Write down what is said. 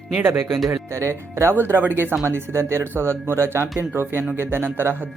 ನೀಡಬೇಕು ಎಂದು ಹೇಳಿದ್ದಾರೆ. ರಾಹುಲ್ ದ್ರಾವಿಡ್ಗೆ ಸಂಬಂಧಿಸಿದಂತೆ 2013ರ ಚಾಂಪಿಯನ್ ಟ್ರೋಫಿಯನ್ನು ಗೆದ್ದ ನಂತರ.